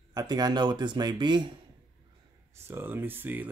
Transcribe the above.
I think I know what this may be. So let me see.